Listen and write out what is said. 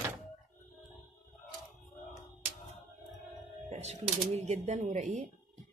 بقى شكله جميل جدا ورقيق.